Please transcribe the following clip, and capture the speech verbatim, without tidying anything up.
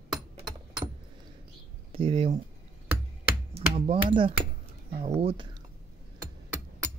Tirei um, uma banda, a outra.